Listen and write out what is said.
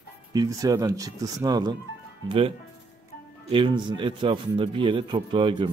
Bilgisayardan çıktısını alın ve evinizin etrafında bir yere toprağa gömün.